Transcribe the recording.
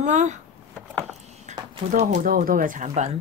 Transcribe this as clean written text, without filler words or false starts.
啦，好多好多好多嘅產品。